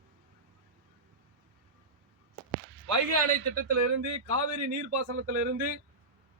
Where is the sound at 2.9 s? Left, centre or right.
Right.